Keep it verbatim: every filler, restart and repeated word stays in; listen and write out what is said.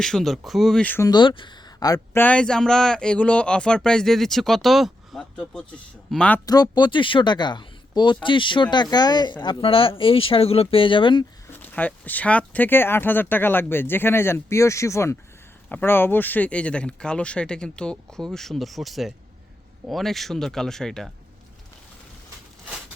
সুন্দর, খুবই সুন্দর। আর প্রাইস আমরা এগুলো অফার প্রাইস দিয়ে দিচ্ছি কত? মাত্র পঁচিশশো। মাত্র পঁচিশশো টাকা। পঁচিশশো টাকায় আপনারা এই শাড়িগুলো পেয়ে যাবেন। সাত থেকে আট হাজার টাকা লাগবে যেখানে যান, পিওর শিফন। আপনারা অবশ্যই এই যে দেখেন কালো শাড়িটা কিন্তু খুবই সুন্দর ফুটছে, অনেক সুন্দর কালো শাড়িটা।